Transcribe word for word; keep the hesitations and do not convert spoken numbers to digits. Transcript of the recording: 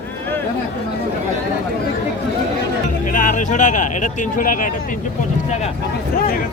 এটা আড়াইশো টাকা, এটা তিনশো টাকা, এটা তিনশো পঁচিশ টাকা।